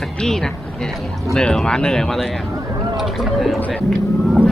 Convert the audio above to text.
ตะกี้นะเนี่ยเหนื่อยมาเหนื่อยมาเลยอ่ะ เหนื่อยมาเลย